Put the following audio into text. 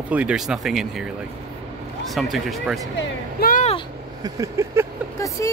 Hopefully there's nothing in here, like something just pressing. Ma! Kasi.